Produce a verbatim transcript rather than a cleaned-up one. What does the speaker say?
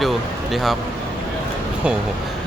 ดูดีครับ โอ้โห